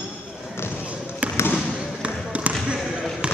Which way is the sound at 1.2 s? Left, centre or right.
Right.